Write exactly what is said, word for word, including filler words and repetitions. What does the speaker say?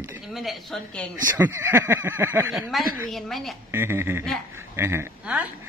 เห็นไหมเนี่ยชนเก่ง เห็นไหมอยู่เห็นไหมเนี่ย เนี่ย ฮะ